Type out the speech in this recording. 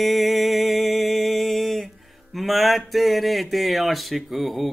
मैं तेरे ते आशिक हो।